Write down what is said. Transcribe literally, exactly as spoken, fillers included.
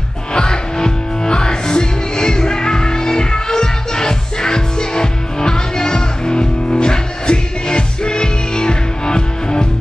I, I see me right out of the sunset on your color T V screen.